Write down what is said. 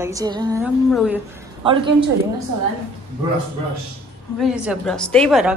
लागि चाहिँ राम्रो उयो। अरू के पनि छोडिनुहोस् होला नि। Brush, brush. Where is your brush? त्यही भएर।